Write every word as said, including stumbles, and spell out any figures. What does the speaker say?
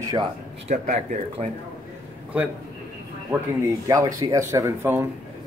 Shot. Step back there, Clint. Clint, working the Galaxy S seven phone.